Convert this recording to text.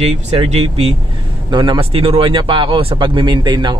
Sir JP, no, na mas tinuruan niya pa ako sa pag-maintain ng